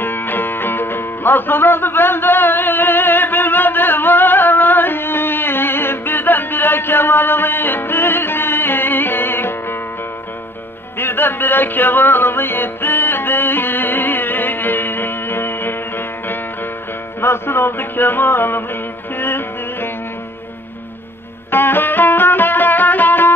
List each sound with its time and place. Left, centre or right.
0.0 s music: left
11.0 s music: left
21.5 s music: left